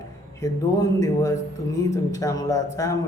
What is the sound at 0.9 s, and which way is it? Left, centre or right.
Speech, centre.